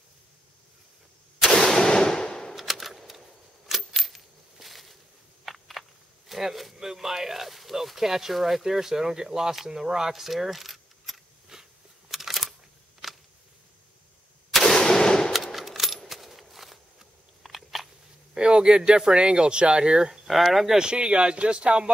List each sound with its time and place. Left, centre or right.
1.4 s gunshot: centre
2.5 s a sound: centre
5.4 s speech: centre
12.1 s camera: centre
13.0 s a sound: centre
14.5 s gunshot: centre
14.8 s gunshot: centre
15.3 s coin: centre
18.3 s speech: right
20.2 s speech: centre
20.7 s speech: right